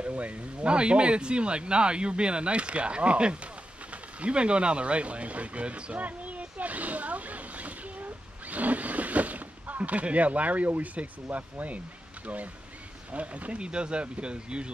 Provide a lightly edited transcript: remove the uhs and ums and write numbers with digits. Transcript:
Lane. No, you made it seem like, nah, you were being a nice guy. Oh. You've been going down the right lane pretty good, so. You want me to tip you over? Yeah, Larry always takes the left lane, so. I think he does that because usually.